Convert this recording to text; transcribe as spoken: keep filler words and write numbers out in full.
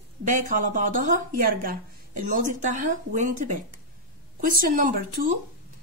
Back على بعضها يرجع، الماضي بتاعها went back. Question number two.